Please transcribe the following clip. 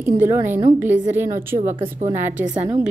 ఇందులో నేను గ్లిజరిన్ వచ్చి 1 స్పూన్ యాడ్ చేశాను.